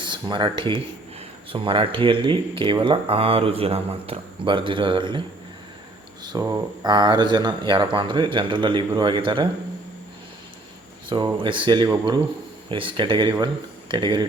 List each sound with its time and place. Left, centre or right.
0.0 s speech: centre
6.2 s speech: centre
11.1 s speech: centre